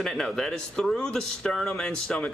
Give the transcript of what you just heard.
No, that is through the sternum and stomach.